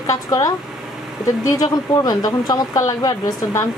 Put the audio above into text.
কাজ করা, এটা দিয়ে যখন পরবেন তখন চমৎকার লাগবে। আর ড্রেসটার দাম।